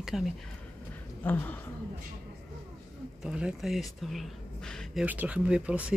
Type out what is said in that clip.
O, toaleta jest тоже. Ja już trochę mówię po rosyjsku.